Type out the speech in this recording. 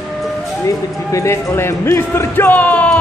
Ini di finish oleh Mr. John.